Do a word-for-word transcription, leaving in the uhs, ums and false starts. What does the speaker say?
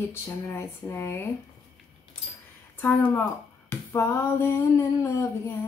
Gemini today. Talking about falling in love again.